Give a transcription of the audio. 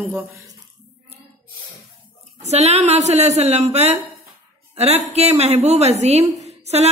को। सलाम आप सल्लल्लाहु अलैहि वसल्लम पर रब के महबूब अजीम। सलाम।